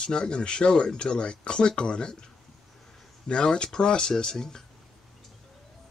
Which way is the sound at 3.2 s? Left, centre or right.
Left.